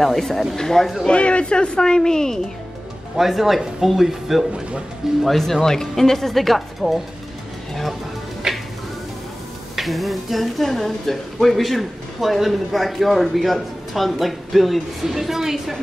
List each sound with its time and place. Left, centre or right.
0.0 s a woman's voice: centre
1.0 s a man's voice: left
3.2 s a woman's voice: centre
5.4 s speech: centre
9.8 s a woman's voice: centre